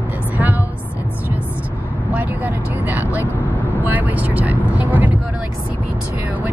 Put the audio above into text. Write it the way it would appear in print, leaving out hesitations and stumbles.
This house. It's just, why do you gotta do that? Like, why waste your time? I think we're gonna go to like CB2, which